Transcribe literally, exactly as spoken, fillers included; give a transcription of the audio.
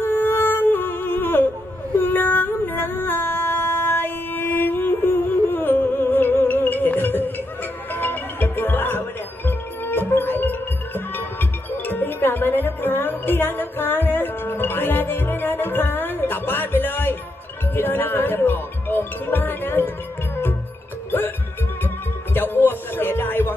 ง น้ำลาย บ้าปะเนี่ย รีบกลับมานะน้ำค้างพี่รักน้ำค้างนะดูแลตัวเองด้วยนะน้ำค้าง กลับบ้านไปเลย พี่รอน้ำค้างอยู่ ที่บ้านนะ จะอ้วกก็เสียดายวัง